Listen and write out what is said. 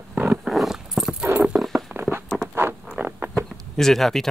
Is it happy time?